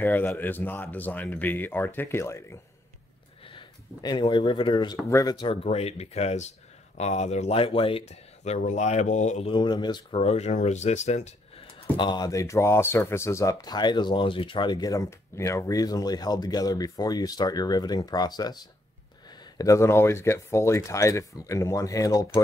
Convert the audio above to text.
Pair that is not designed to be articulating. Anyway, rivets are great because they're lightweight, they're reliable, aluminum is corrosion resistant. They draw surfaces up tight as long as you try to get them, reasonably held together before you start your riveting process. It doesn't always get fully tight if in one handle push.